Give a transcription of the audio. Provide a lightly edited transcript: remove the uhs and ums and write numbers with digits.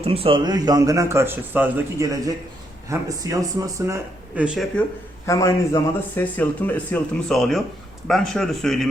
Sağlıyor yangına karşı sacdaki gelecek hem ısı yansımasını şey yapıyor hem aynı zamanda ses yalıtımı, ısı yalıtımı sağlıyor. Ben şöyle söyleyeyim.